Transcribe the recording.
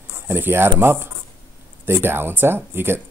And if you add them up, they balance out. You get